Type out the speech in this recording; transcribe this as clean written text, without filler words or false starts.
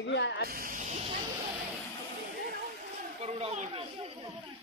ऊपर उड़ाओ बोल रहे।